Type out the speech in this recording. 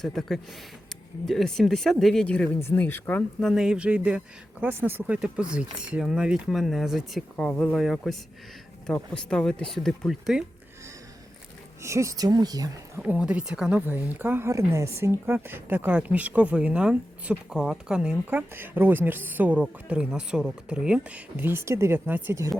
Все таки 79 гривень знижка на неї вже йде. Класна, слухайте, позиція. Навіть мене зацікавила якось. Так, поставити сюди пульти. Щось в цьому є. О, дивіться, яка новенька, гарнесенька, така як мішковина, цупка тканинка. Розмір 43 на 43, 219 гривень.